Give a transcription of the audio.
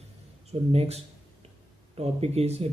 So next topic is